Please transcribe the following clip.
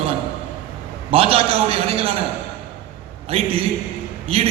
வராங்க. பாஜகவுடைய அணிகளான ஐடி, இடி.